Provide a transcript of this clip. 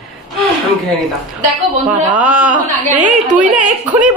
আমি খেয়ে নিতাম। দেখো বন্ধুরা, এই তুই না এক্ষুনি।